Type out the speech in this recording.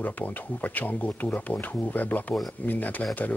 Hu vagy csangótúra.hu weblapon mindent lehet erről.